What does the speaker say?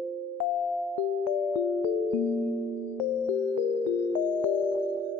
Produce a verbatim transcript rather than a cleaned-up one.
(no speech)